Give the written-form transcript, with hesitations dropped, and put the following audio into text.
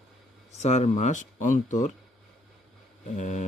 4 মাস অন্তর।